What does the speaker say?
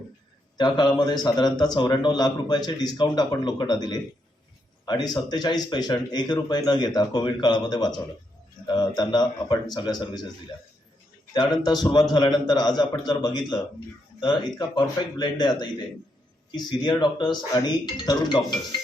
त्या काळामध्ये साधारणतः 94 लाख रुपयाचे डिस्काउंट आपण लोकांना दिले आणि 47 पेशंट एक रुपये न घेता कोविड काळामध्ये वाचवलं. त्यांना आपण सगळ्या सर्व्हिसेस दिल्या. त्यानंतर सुरुवात झाल्यानंतर आज आपण जर बघितलं तर इतका परफेक्ट ब्लेंड आहे आता इथे की सिनियर डॉक्टर्स आणि तरुण डॉक्टर्स.